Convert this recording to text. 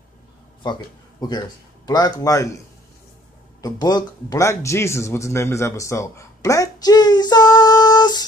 Fuck it. Who cares? Black Lightning. The book, Black Jesus was the name of this episode. Black Jesus!